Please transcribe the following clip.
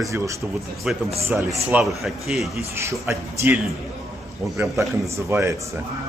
Поразило, что вот в этом зале славы хоккея есть еще отдельный, он прям так и называется,